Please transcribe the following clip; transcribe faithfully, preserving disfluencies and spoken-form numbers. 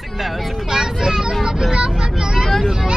Though, it's a classic.